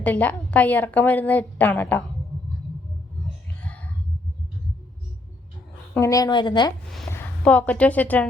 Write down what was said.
കൈയിറക്കം വരുന്നത് 8 കേട്ടോ. ഇങ്ങനെയാണ് വരുന്നത്. പോക്കറ്റ് വെച്ചിട്ടുണ്ട്.